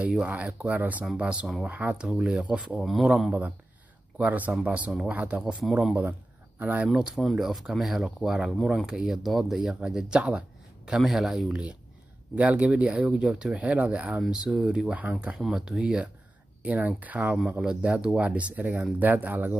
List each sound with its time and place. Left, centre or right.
0.1 s speech: centre
2.9 s speech: centre
4.2 s speech: centre
5.6 s speech: centre
6.6 s speech: centre
6.9 s speech: centre